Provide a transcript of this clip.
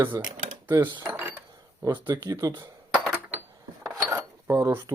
Теж ось такі тут пару штук.